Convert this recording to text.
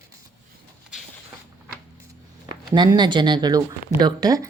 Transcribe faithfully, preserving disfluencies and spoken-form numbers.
ನನ್ನ ಜನಗಳು ಡಾಕ್ಟರ್.